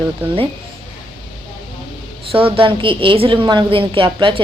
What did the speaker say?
జరుగుతుంది. సో దానికి ఏజ్ మనకు దీనికి అప్లై.